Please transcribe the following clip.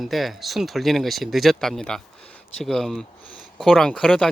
순 돌리는 것이 늦었답니다. 지금 고랑 걸어.